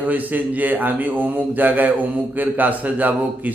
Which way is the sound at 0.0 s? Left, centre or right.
Right.